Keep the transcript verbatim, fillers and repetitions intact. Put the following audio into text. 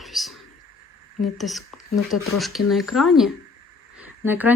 Не те, не те трошки на екрані. На екрані.